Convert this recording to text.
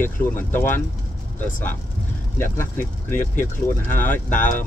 ខ្លួនមិនទាន់ទៅស្លាប់ អ្នកខ្លះគ្នាភៀសខ្លួនហើយដើរ។